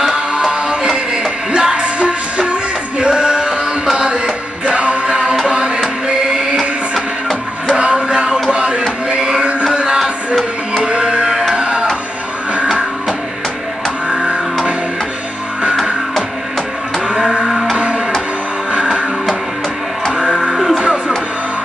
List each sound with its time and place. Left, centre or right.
0.4 s music: centre; by 2.5 s right
3.0 s music: right
5.0 s music: centre
7.7 s music: right
8.5 s a sound: right
9.1 s music: right
10.8 s music: right
11.5 s a sound: right
14.0 s music: right
17.5 s music: centre
18.8 s music: right
20.5 s music: centre